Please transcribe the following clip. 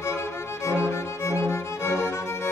(no speech)